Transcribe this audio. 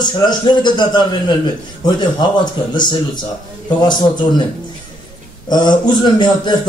Հրաշքները կկատարվեն մեր մեջ, որովհետև հավատքը լսելուց է։ Թող Աստված օրհնի։ Ուզում եմ մի հատ տեղ։